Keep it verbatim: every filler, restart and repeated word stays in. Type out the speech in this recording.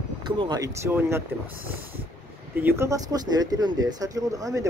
雲が一応になってます。で、床が少し濡れてるんで、先ほど雨で